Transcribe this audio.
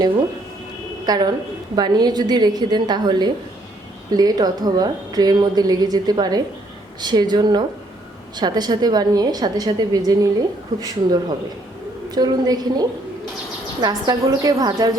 নেব, কারণ বানিয়ে যদি রেখে দেন তাহলে প্লেট অথবা ট্রের মধ্যে লেগে যেতে পারে। সেজন্য সাথে সাথে বানিয়ে সাথে সাথে ভেজে নিলে খুব সুন্দর হবে। চলুন দেখে নিই। নাস্তাগুলোকে ভাজার।